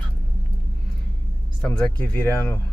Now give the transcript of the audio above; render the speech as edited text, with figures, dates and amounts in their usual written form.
Estamos aqui virando